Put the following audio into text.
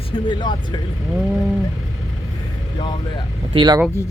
ไม่รอดเฉยเลย ยอมเลยอ่ะ บางทีเราก็ขี้